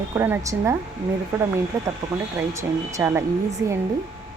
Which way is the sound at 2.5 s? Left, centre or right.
Centre.